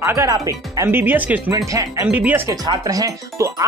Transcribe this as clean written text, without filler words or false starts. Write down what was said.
अगर आप एक एमबीबीएस के स्टूडेंट हैं, एमबीबीएस के छात्र हैं, तो